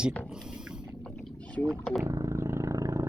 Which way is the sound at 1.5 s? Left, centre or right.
Centre.